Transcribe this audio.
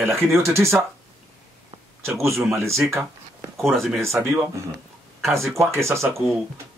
Lakini yote tisa, chaguzi umemalizika, kura zimehesabiwa. Kazi kwake sasa.